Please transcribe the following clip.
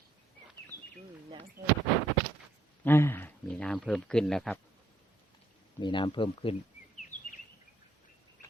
น้ำเพิ่ม มีน้ำเพิ่มขึ้นแล้วครับ มีน้ำเพิ่มขึ้น